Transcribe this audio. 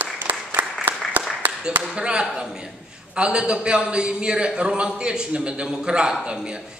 Демократами, але до певної міри романтичними демократами.